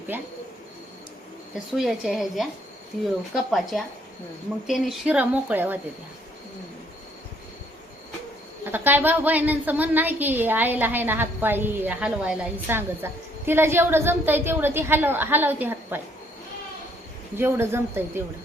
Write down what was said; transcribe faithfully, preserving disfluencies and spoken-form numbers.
त्या त्या सुयाच्या ह्याच्या ती कपाच्या, मग त्याने शिरा मोकळ्या होत्या त्या. आता काय भाऊ बहिणांचं म्हणणं आहे की आईला आहे ना हातपाय हलवायला ही सांगत जा. तिला जेवढं जमतंय तेवढं ती हलव हलवते हातपाय, जेवढं जमतंय तेवढं.